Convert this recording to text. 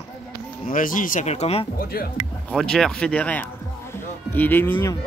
Vas-y, il s'appelle comment? Roger. Roger Federer. Il est mignon.